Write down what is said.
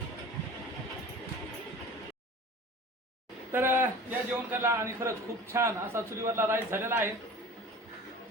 तर या जेवण करायला आणि खरंच खूप छान असा चुलीवरला राईस झालेला आहे.